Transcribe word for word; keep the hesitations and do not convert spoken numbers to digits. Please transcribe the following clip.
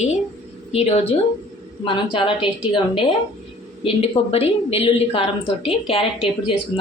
ఈరోజు మనం చాలా టేస్టీగా ఉండే ఎండు కొబ్బరి వెల్లుల్లి కారంతో క్యారెట్ ఎప్పుడు చేసుకుందాం.